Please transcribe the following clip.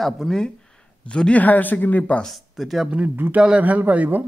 আপুনি যদি higher secondary pass, তেতিয়া আপুনি দুটা লেভেল পাৰিব।